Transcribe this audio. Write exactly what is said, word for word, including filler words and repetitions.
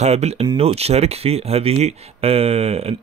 قابل انه تشارك في هذه آه،.